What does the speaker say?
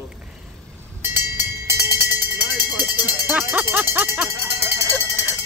Nice one, sir. Nice one.